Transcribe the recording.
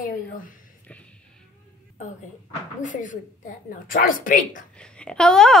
There we go. Okay, we finished with that. Now try to speak. Hello.